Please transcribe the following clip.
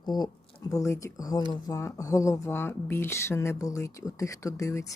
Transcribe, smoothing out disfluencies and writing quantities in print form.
Кого болить голова, голова більше не болить. У тих, хто дивиться.